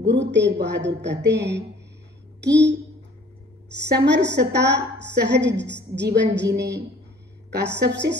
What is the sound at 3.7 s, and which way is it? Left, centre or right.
A woman's voice, right.